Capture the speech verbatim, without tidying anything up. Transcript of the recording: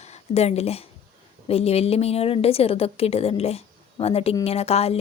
ഇത് കണ്ടില്ലേ, വലിയ വലിയ മീനുകളുണ്ട്, ചെറുതൊക്കെ ഇട്ടതുണ്ടല്ലേ. വന്നിട്ട് ഇങ്ങനെ കാലിൽ.